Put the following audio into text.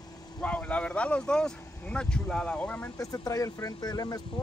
Wow, la verdad los dos, una chulada. Obviamente este trae el frente del M Sport.